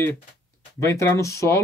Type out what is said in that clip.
vai entrar no solo.